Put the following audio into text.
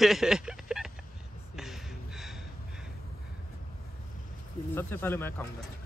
सबसे पहले मैं खाऊंगा।